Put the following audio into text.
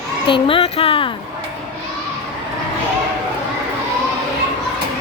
เก่งมากค่ะ